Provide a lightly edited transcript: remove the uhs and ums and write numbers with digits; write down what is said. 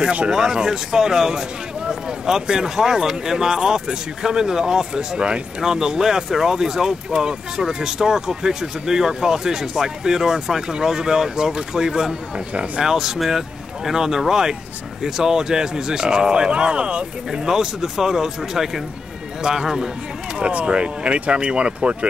I have a lot of his photos up in Harlem in my office. You come into the office, right, and on the left there are all these old sort of historical pictures of New York politicians like Theodore and Franklin Roosevelt, Grover Cleveland, Fantastic. Al Smith, and on the right it's all jazz musicians who played in Harlem. And most of the photos were taken by Herman. That's great. Anytime you want a portrait.